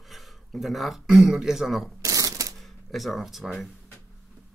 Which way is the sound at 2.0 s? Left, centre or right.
Right.